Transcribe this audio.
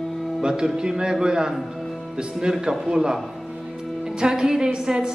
به ترکی می‌گویند sınır kapalı. In Turkey they said.